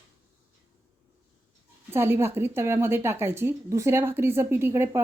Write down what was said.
झाली भाकरी तव्यामध्ये टाकायची. दुसऱ्या भाकरीचं पीठ इकडे.